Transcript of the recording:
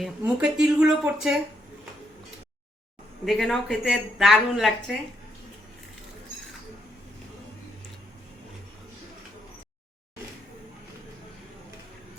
মুখে তিলগুলো পড়ছে, দেখে নাও, খেতে দারুণ লাগছে।